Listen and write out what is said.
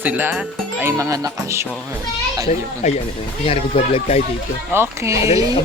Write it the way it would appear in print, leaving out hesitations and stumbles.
Sila ay mga naka-short. Ayun. Ay, ano, kunyari magbablog tayo dito. Okay.